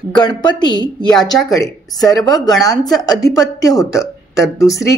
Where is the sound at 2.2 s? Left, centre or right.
Centre.